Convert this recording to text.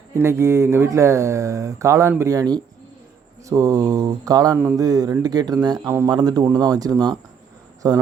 இன்றைக்கி எங்கள் வீட்டில் காளான் பிரியாணி. ஸோ காளான் வந்து ரெண்டு கேட்டிருந்தேன், அவன் மறந்துட்டு ஒன்று தான் வச்சுருந்தான். ஸோ அதனால்.